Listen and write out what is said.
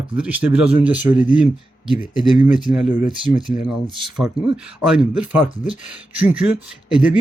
İşte biraz önce söylediğim gibi edebi metinlerle öğretici metinlerin anlatıcısı farklı mı? Aynı mıdır? Farklıdır. Çünkü edebi